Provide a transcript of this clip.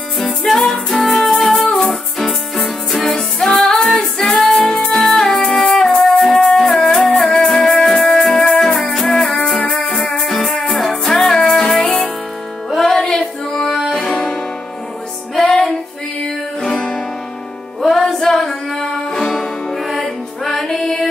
No, the stars align. What if the one who was meant for you was all alone right in front of you?